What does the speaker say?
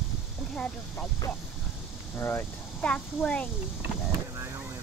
Instead of like this. All right. That's way easier. And I only